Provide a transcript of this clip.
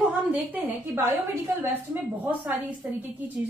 तो हम देखते हैं कि बायोमेडिकल वेस्ट में बहुत सारी इस तरीके की चीजें।